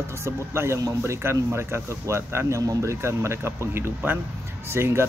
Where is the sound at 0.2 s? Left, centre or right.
Right.